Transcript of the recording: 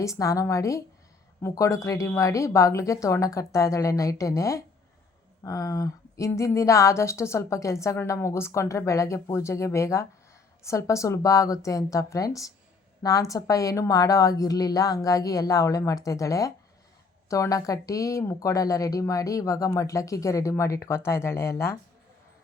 ಸ್ನಾನ ಮಾಡಿ ಮುಕ್ಕೋಡಕ್ಕೆ ರೆಡಿ ಮಾಡಿ ಬಾಗಿಲಿಗೆ ತೋರಣ ಕಟ್ತಾ ಇದ್ದಾಳೆ ನೈಟೇನೆ. ಹಿಂದಿನ ದಿನ ಆದಷ್ಟು ಸ್ವಲ್ಪ ಕೆಲಸಗಳನ್ನ ಮುಗಿಸ್ಕೊಂಡ್ರೆ ಬೆಳಗ್ಗೆ ಪೂಜೆಗೆ ಬೇಗ ಸ್ವಲ್ಪ ಸುಲಭ ಆಗುತ್ತೆ ಅಂತ ಫ್ರೆಂಡ್ಸ್. ನಾನು ಸ್ವಲ್ಪ ಏನೂ ಮಾಡೋ ಆಗಿರಲಿಲ್ಲ, ಹಂಗಾಗಿ ಎಲ್ಲ ಅವಳೇ ಮಾಡ್ತಾಯಿದ್ದಾಳೆ. ತೋರಣ ಕಟ್ಟಿ ಮುಕ್ಕೋಡೆಲ್ಲ ರೆಡಿ ಮಾಡಿ ಇವಾಗ ಮಡ್ಲಕ್ಕಿಗೆ ರೆಡಿ ಮಾಡಿ ಇಟ್ಕೊತಾ ಇದ್ದಾಳೆ ಎಲ್ಲ.